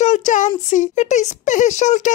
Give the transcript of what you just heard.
চা আনছি, এটা স্পেশাল।